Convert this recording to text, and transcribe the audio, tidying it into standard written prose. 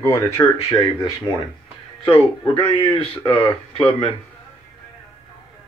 Going to church shave this morning. So we're going to use Clubman.